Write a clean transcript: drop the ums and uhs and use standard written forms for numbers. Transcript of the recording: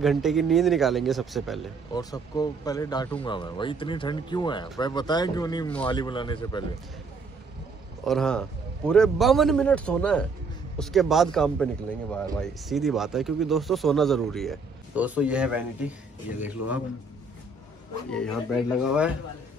घंटे की नींद निकालेंगे सबसे पहले। और सबको पहले डांटूंगा मैं, भाई इतनी ठंड क्यों है, भाई बताया क्यों नहीं मोहाली बुलाने से पहले। और हाँ, पूरे 52 मिनट सोना है, उसके बाद काम पे निकलेंगे बाहर भाई, सीधी बात है, क्योंकि दोस्तों सोना ज़रूरी है। दोस्तों ये है वैनिटी, ये देख लो आप, ये यहाँ बेड लगा हुआ है।